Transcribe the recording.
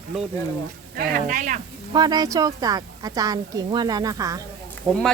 รุ่น L พ่อได้โชคจากอาจารย์กี่งวดแล้วนะคะ ผมมา